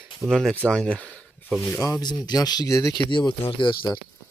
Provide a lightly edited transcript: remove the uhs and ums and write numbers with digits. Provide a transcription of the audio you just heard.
Bunların hepsi aynı familya. Aa, bizim yaşlı dede kediye bakın arkadaşlar.